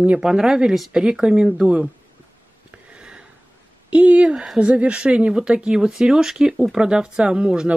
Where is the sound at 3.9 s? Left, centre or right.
Right.